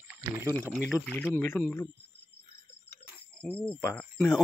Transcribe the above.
มีรุ่นครับ มีรุ่น มีรุ่น มีรุ่น มีรุ่น โอ้ ปลาเนื้อ